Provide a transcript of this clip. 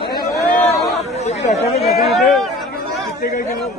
कितने का किलो?